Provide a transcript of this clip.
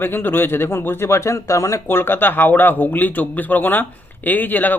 কিন্তু রয়েছে। দেখুন, বুঝতে পারছেন, তার মানে কলকাতা, হাওড়া, হুগলি, 24 পরগনা এই যে এলাকা।